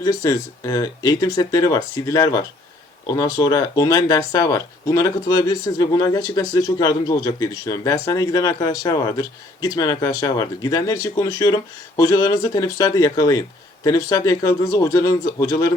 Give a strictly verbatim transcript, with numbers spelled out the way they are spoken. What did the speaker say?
Bilirsiniz. E, eğitim setleri var, C D'ler var. Ondan sonra online dersler var. Bunlara katılabilirsiniz ve bunlar gerçekten size çok yardımcı olacak diye düşünüyorum. Dershaneye giden arkadaşlar vardır, gitmeyen arkadaşlar vardır. Gidenler için konuşuyorum. Hocalarınızı teneffüslerde yakalayın. Teneffüslerde yakaladığınızda hocalarınızı, hocaların